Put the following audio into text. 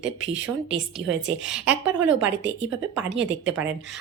ভীষণ টেস্টি হয়েছে। একবার হলেও বাড়িতে এইভাবে বানিয়ে দেখতে পারেন।